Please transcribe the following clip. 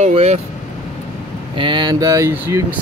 With. And as you can